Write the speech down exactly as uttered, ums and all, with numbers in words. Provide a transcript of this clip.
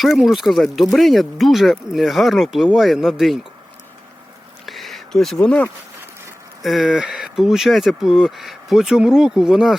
Що я можу сказати? Добриня дуже гарно впливає на диньку. Тобто вона, е, получається, по, по цьому року вона.